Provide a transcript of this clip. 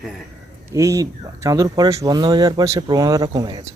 এই চাঁদুর ফরেস্ট বন্ধ হয়ে যাওয়ার পর সে প্রবণতাটা কমে গেছে।